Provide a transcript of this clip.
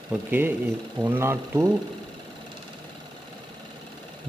Okay, 102.